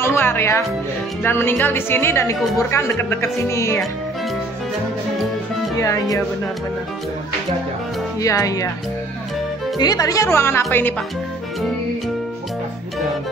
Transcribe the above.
Luar ya. Dan meninggal di sini dan dikuburkan dekat-dekat sini ya. Iya, benar-benar. Iya. Ini tadinya ruangan apa ini, Pak? Ini bekas gudang.